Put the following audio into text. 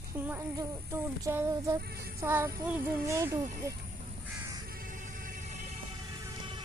मन जो टूट जाए तो सारा पूरी दुनिया ही टूट गई।